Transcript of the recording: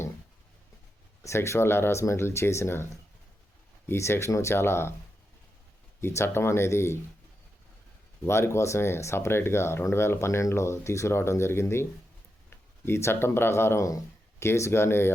Sexual హెరాస్మెంట్లు చేసిన ఈ section చాలా, ఈ చట్టం అనేది వారి కోసమే సపరేట్గా 2012లో తీసుకురావడం జరిగింది. ఈ చట్టం ప్రకారం కేసు కానీ.